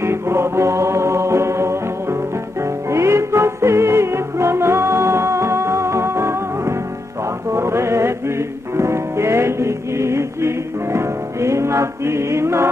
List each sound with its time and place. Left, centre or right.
0.0 s music: right
2.9 s music: right